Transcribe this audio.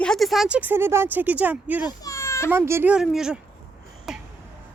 Hadi sen çık, seni ben çekeceğim. Yürü. Tamam, geliyorum, yürü.